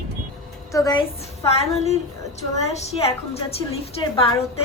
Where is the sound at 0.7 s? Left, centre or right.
Centre.